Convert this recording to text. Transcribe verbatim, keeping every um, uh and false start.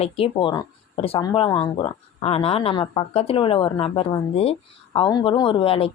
வேலைக்கு போகிறோம், ஒரு சம்பளம் வாங்குகிறோம். ஆனால் நம்ம பக்கத்தில் உள்ள ஒரு நபர் வந்து அவங்களும் ஒரு வேலைக்கு.